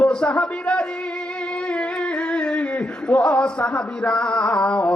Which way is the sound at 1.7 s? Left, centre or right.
Centre.